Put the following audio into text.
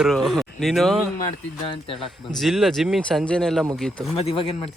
ನೀನು? ಮಾಡ್ತಿದ್ದ ಅಂತ ಹೇಳಕ್ ಬಂದೆ. ಜಿಮ್ಮಿಂಗ್ ಸಂಜೆನೆಲ್ಲ ಮುಗೀತು. ಮತ್ತೆ ಇವಾಗ ಏನ್ ಮಾಡ್ತಿದ್ದೆ?